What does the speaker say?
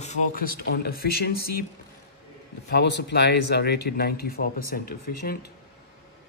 Focused on efficiency. The power supplies are rated 94% efficient.